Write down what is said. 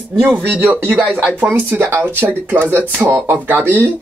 New video, you guys. I promised you that I'll check the closet tour of Gabby.